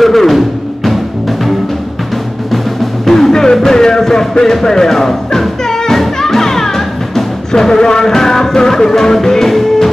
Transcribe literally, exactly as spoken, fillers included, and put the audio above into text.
Do. They players up there fast. Sucker run high, sucker run deep.